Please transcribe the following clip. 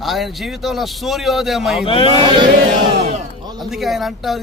ఆయన జీవితంలో సూర్యోదయం అయింది. అందుకే ఆయన అంటారు.